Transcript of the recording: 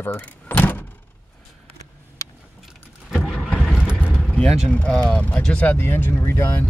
The engine, I just had the engine redone.